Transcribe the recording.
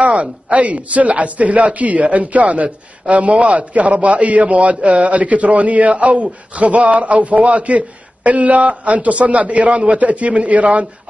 الآن أي سلعة استهلاكية إن كانت مواد كهربائية، مواد إلكترونية أو خضار أو فواكه، إلا أن تصنع بإيران وتأتي من إيران.